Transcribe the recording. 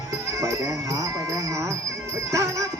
ไฟแดงหาไฟแดงหาเจอแล้ว